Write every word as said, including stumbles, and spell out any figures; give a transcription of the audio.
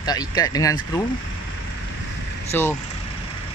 Tak ikat dengan skru. So.